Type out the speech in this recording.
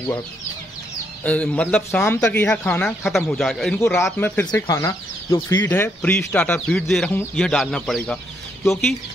हुआ, मतलब शाम तक यह खाना ख़त्म हो जाएगा। इनको रात में फिर से खाना जो फीड है, pre starter feed दे रहा हूँ, यह डालना पड़ेगा, क्योंकि।